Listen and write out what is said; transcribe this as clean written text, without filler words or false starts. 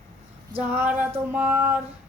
যাহারা তোমার।